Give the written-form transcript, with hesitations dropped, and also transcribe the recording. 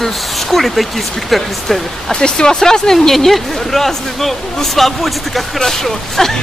В школе такие спектакли ставят. А то есть у вас разные мнения? Разные, но на свободе-то как хорошо.